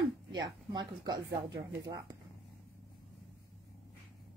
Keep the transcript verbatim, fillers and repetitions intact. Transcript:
Yeah, Michael's got Zelda on his lap.